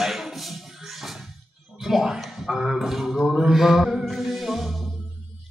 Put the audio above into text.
Come on. I'm gonna buy.